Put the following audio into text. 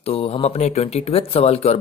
तो हम अपने 22 सवाल की ओर।